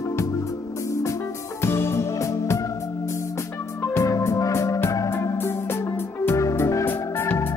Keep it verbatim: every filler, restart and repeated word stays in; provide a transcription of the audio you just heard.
(no speech)